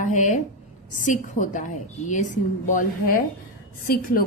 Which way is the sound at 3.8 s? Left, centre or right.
Left.